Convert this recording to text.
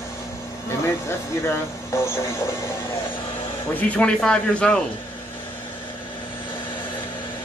And that's, you know. When she's 25 years old.